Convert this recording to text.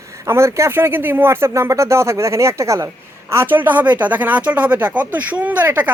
আমাদের ক্যাপশনে কিন্তু ইমো হোয়াটসঅ্যাপ নাম্বারটা দেওয়া থাকবে। দেখেন এই একটা কালার, আঁচলটা হবে এটা, দেখেন আঁচলটা হবে এটা, কত সুন্দর একটা।